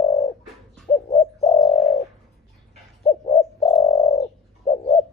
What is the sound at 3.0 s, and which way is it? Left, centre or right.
Bird, left.